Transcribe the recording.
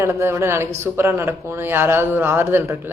நடந்ததை விட நாளைக்கு சூப்பராக நடக்கும்னு யாராவது ஒரு ஆறுதல் இருக்குல்ல.